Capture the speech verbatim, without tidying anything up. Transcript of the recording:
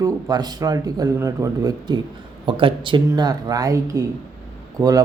Personality కలిగినటువంటి వ్యక్తి ఒక చిన్న రాయికి కూల.